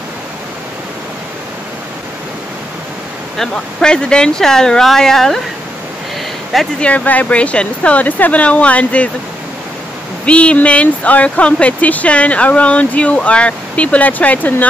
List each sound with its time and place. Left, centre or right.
3.3 s speech: centre
6.8 s speech: centre
10.2 s speech: centre